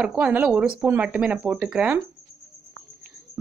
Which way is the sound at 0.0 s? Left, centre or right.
Centre.